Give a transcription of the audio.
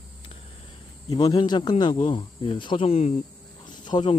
이번 현장 끝나고 서종.